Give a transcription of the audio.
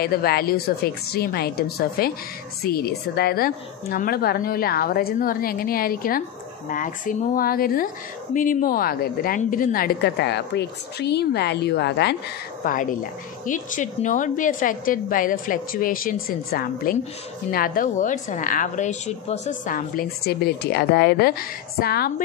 The values of extreme items of a series. അതായത് നമ്മൾ പറഞ്ഞ പോലെ ആവറേജ് എന്ന് പറഞ്ഞാൽ എങ്ങനെയായിരിക്കണം? മാക്സിമവും ആകരുത്, മിനിമവും ആകരുത്, രണ്ടിനും നടുക്കത്താകാം. അപ്പോൾ എക്സ്ട്രീം വാല്യൂ ആകാൻ പാടില്ല. It should not be affected by the fluctuations in sampling. In other words, an average should possess sampling stability. അതായത് സാമ്പിൾ